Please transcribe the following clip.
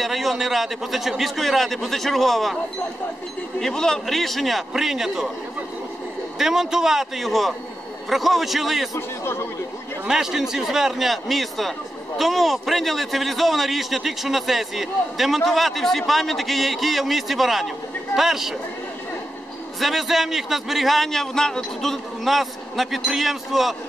Районної ради, міської ради позачергова. І було рішення прийнято демонтувати його, враховуючи лист мешканців, звернення міста. Тому прийняли цивілізоване рішення тільки що на сесії демонтувати всі пам'ятники, які є в місті Баранів. Перше, завеземо їх на зберігання в нас на підприємство.